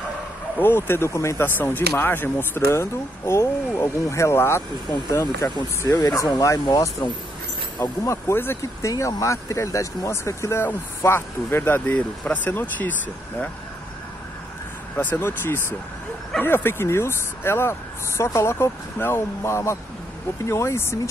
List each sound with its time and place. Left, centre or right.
0.6 s speech: left
1.4 s speech: left
8.8 s speech: left
15.0 s speech: left